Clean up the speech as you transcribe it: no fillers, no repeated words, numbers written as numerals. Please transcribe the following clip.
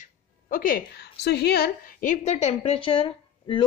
Okay, so here if the temperature